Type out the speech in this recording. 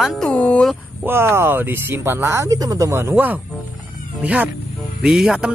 Mantul. Wow, disimpan lagi teman-teman. Wow. Lihat, lihat.